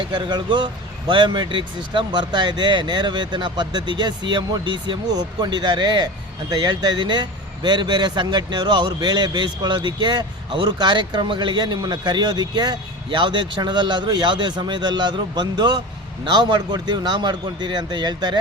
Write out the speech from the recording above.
ನಾಯಕರುಗಳಿಗೂ biometric system ಬರ್ತಾ ಇದೆ. ನೇರ ವೇತನ ಪದ್ಧತಿಗೆ CM DCM ಒಪ್ಕೊಂಡಿದ್ದಾರೆ ಅಂತ ಹೇಳ್ತಾ ಇದ್ದೀನಿ. ಬೇರೆ ಬೇರೆ ಸಂಘಟನೆಯವರು ಅವ್ರ ಬೇಳೆ ಬೇಯಿಸ್ಕೊಳ್ಳೋದಕ್ಕೆ, ಅವ್ರ ಕಾರ್ಯಕ್ರಮಗಳಿಗೆ ನಿಮ್ಮನ್ನು ಕರೆಯೋದಕ್ಕೆ ಯಾವುದೇ ಕ್ಷಣದಲ್ಲಾದರೂ ಯಾವುದೇ ಸಮಯದಲ್ಲಾದರೂ ಬಂದು ನಾವು ಮಾಡ್ಕೊಡ್ತೀವಿ, ನಾವು ಮಾಡ್ಕೊಡ್ತೀರಿ ಅಂತ ಹೇಳ್ತಾರೆ.